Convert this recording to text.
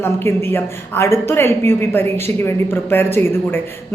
നമുക്ക് എന്ത് ചെയ്യാം, അടുത്തൊരു LP UP പരീക്ഷയ്ക്ക് വേണ്ടി പ്രിപ്പയർ ചെയ്തുകൂടെ?